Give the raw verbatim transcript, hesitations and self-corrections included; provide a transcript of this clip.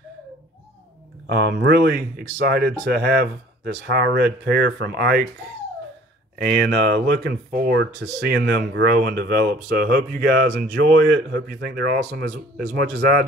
I'm really excited to have this high red pair from Ike, and uh, looking forward to seeing them grow and develop. So hope you guys enjoy it. Hope you think they're awesome as, as much as I do.